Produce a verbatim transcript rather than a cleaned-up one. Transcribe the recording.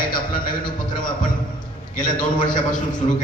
एक आपला नवीन उपक्रम आपण गेल्या दोन वर्षापासून सुरू.